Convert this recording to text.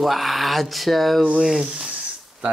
Guacha, güey. Está